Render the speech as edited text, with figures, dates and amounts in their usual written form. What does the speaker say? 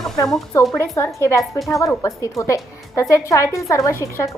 प्रमुख चोपडे सर हे व्यासपीठावर उपस्थित होते. तसेच शाळेतील सर्व शिक्षक.